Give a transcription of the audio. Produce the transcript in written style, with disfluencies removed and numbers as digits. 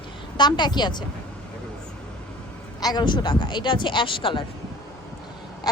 দামটা একই আছে, 1100 টাকা। এটা আছে অ্যাশ কালার।